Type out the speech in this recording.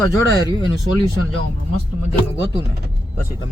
જોડાઈ રહ્યું, એનું સોલ્યુશન જો હમણાં મસ્ત મજાનું ગોતું ને પછી તમને.